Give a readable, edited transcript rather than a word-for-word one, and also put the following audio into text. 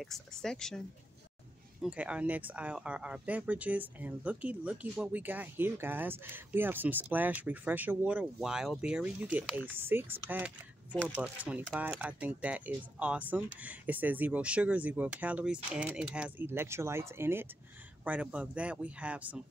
Next section. Okay, our next aisle are our beverages, and looky, looky what we got here, guys. We have some Splash Refresher Water, Wildberry. You get a 6-pack for $1.25. I think that is awesome. It says 0 sugar, 0 calories, and it has electrolytes in it. Right above that, we have some